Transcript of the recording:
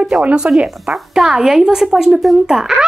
Vai ter óleo na sua dieta, tá? Tá, e aí você pode me perguntar: